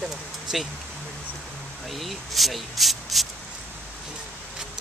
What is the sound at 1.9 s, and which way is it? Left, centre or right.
Speech, centre.